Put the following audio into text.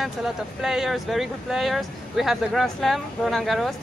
A lot of players, very good players. We have the Grand Slam, Roland Garros.